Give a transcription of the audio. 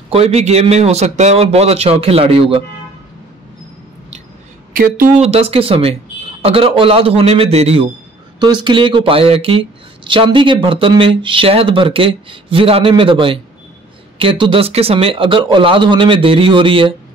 कोई भी गेम में हो सकता है और बहुत अच्छा खिलाड़ी होगा। केतु 10 के समय अगर औलाद होने में देरी हो तो इसके लिए एक उपाय है कि चांदी के बर्तन में शहद भर के वीराने में दबाएं। केतु 10 के समय अगर औलाद होने में देरी हो रही है।